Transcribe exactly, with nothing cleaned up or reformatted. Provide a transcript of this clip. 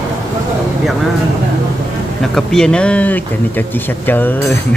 Việc nó nó có bia nữa, chả nên cho chị sẽ chơi.